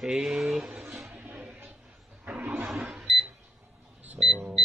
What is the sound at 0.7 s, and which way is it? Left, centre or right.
Speech, centre.